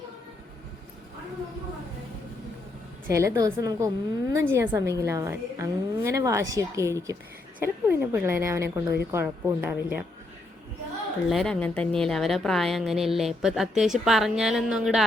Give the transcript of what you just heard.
ചില ദിവസം നമുക്കൊന്നും ചെയ്യാൻ സമയമില്ല അവൻ അങ്ങനെ വാശിയൊക്കെ ആയിരിക്കും. ചിലപ്പോൾ പിന്നെ പിള്ളേരെ അവനെ കൊണ്ട് ഒരു കുഴപ്പവും ഉണ്ടാവില്ല. പിള്ളേരങ്ങനെ തന്നെയല്ലേ, അവരെ പ്രായം അങ്ങനെയല്ലേ. ഇപ്പം അത്യാവശ്യം പറഞ്ഞാലൊന്നും അങ്ങോട്ട്.